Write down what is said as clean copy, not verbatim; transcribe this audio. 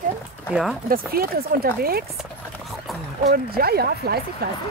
Ja. Und das vierte ist unterwegs. Oh Gott. Und ja, fleißig, fleißig.